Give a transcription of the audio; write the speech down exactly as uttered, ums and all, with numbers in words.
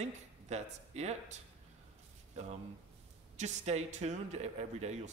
Think that's it. Um, just stay tuned. Every day you'll